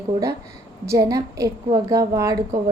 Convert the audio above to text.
కూడా జనం ఎక్కువగా వాడుకోవడం.